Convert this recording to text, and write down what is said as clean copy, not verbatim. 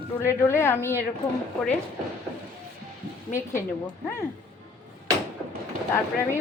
ডলে ডলে আমি এরকম করে মেখে নেব। হ্যাঁ, তারপরে আমি